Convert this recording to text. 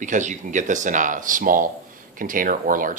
because you can get this in a small container or large.